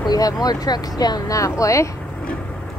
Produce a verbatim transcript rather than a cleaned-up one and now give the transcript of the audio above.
We have more trucks down that way.